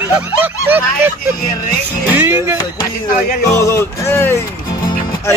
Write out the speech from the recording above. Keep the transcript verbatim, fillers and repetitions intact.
Ay, Que se cuiden todos. ¡Ey!